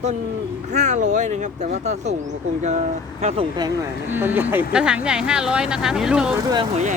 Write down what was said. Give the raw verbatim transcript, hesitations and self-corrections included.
ต้นห้าร้อยนะครับ แต่ว่าถ้าส่งคงจะค่าส่งแพงหน่อยนะต้นใหญ่ กระถางใหญ่ห้าร้อยนะคะ มีลูกแล้วด้วยหัวใหญ่